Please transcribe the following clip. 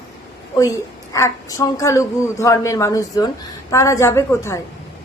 ওই এক সংখ্যালঘু ধর্মের মানুষজন, তারা যাবে কোথায়?